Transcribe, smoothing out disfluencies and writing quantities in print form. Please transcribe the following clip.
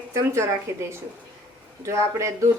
ચમચો રાખી દઈશું. જો આપણે દૂધ.